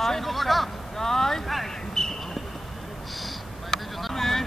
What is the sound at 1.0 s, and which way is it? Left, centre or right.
Vehicle, centre.